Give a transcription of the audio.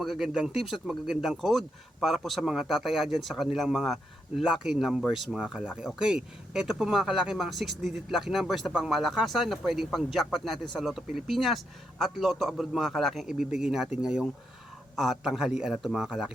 Magagandang tips at magagandang code para po sa mga tataya dyan sa kanilang mga lucky numbers, mga kalaki. Okay, ito po mga kalaki, mga 6-digit lucky numbers na pangmalakasan na pwedeng pang jackpot natin sa Lotto Pilipinas at Lotto Abroad, mga kalaki, ang ibibigay natin ngayong tanghalian na ito, mga kalaki.